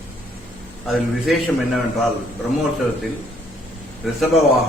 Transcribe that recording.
அதில் விசேஷம் என்னவென்றால், பிரம்மோற்சவத்தில் ரிஷப.